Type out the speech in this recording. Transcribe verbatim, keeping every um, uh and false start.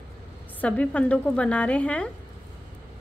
सभी फंदों को बना रहे हैं।